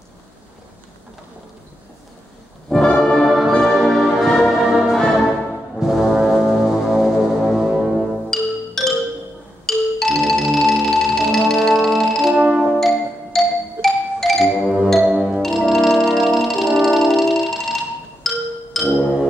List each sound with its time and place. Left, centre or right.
2.7 s music: centre
3.3 s music: centre
8.0 s music: centre
9.7 s marimba: centre
12.4 s music: centre
12.7 s music: centre
18.9 s music: centre